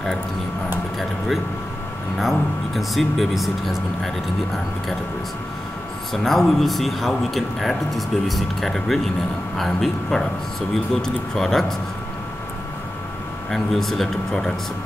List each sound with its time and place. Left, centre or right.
2.1 s speech: centre
6.1 s speech: centre
13.5 s speech: centre